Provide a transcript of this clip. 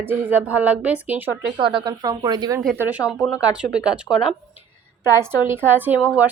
যে হিজাব ভালো লাগবে স্ক্রিনশট রেখে অর্ডার কনফার্ম করে দিবেন। ভেতরে সম্পূর্ণ কারচুপি কাজ করা, প্রাইসটাও লেখা আছে। ইমো।